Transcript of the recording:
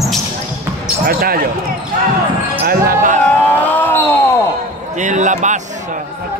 Al taglio. Alla bassa. Alla bassa.